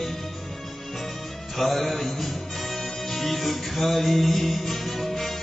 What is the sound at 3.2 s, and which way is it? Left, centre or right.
Music, centre.